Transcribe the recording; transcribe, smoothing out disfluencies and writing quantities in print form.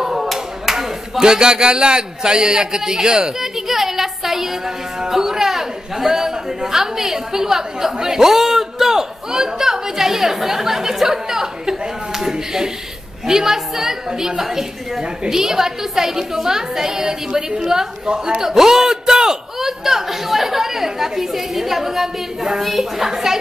Kegagalan saya yang ketiga. Ketiga adalah saya kurang mengambil peluang untuk berjaya. Untuk berjaya. Sebagai contoh, di waktu saya diploma, saya diberi peluang untuk keluar negara, tapi saya tidak mengambil. Saya